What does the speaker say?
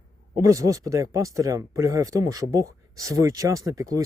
Образ Господа як пастиря полягає в тому, що Бог своєчасно піклується.